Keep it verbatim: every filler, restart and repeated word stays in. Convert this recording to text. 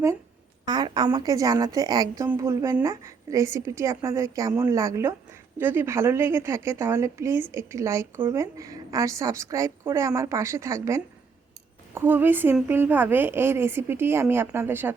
আর আমাকে জানাতে একদম ভুলবেন না রেসিপিটি আপনাদের কেমন লাগলো। যদি ভালো লেগে থাকে তাহলে প্লিজ একটি লাইক করবেন আর সাবস্ক্রাইব করে আমার পাশে থাকবেন। খুবই সিম্পলভাবে এই রেসিপিটি আমি আপনাদের সাথে।